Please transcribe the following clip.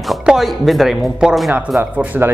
Poi vedremo, un po' rovinata forse dalle